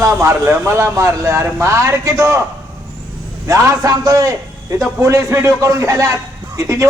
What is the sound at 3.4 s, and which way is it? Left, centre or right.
A man's voice, right.